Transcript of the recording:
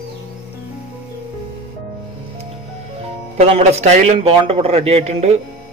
ഇപ്പോൾ നമ്മുടെ സ്റ്റൈലൻ ബോണ്ട് ഇവിടെ റെഡി ആയിട്ടുണ്ട്.